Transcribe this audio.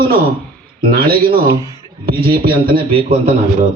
ನಾಳೆಗೂ BJP ಅಂತಾನೆ ಬೇಕು ಅಂತ ನಾವಿರೋದು.